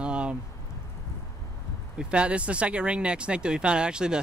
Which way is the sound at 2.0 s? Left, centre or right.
Centre.